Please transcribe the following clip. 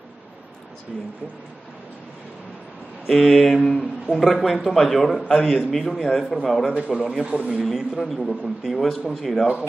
Siguiente. Un recuento mayor a 10.000 unidades formadoras de colonia por mililitro en el urocultivo es considerado como